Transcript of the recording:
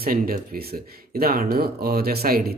Centre piece. ഇതാണ് ഓരോ സൈഡിൽ.